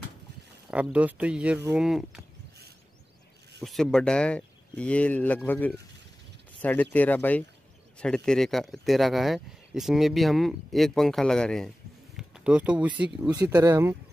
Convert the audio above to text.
अब दोस्तों ये रूम उससे बड़ा है, ये लगभग 13.5 बाई 13.5 का 13 का है। इसमें भी हम एक पंखा लगा रहे हैं। दोस्तों उसी तरह हम।